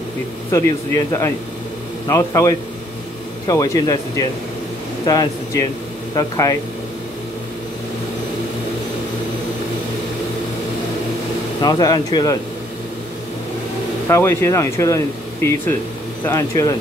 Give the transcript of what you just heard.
你设定时间再按，然后它会跳回现在时间，再按时间，再开，然后再按确认，它会先让你确认第一次，再按确认。